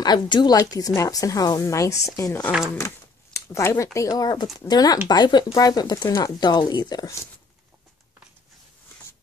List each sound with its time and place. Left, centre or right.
0.0 s speech: left
3.3 s speech: left
4.1 s speech: left
5.5 s speech: left